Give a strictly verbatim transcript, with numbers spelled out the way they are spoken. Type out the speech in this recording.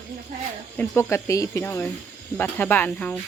เป็นปกติพี่น้องเอ้ยบัตรบ้านเฮา